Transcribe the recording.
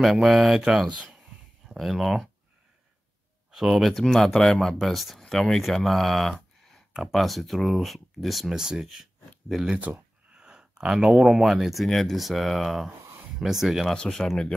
M enwe chance. So but m na-try my best ka nwee ike na pass through this message the little, and ọwụrụ m a na-etinye this message na social media.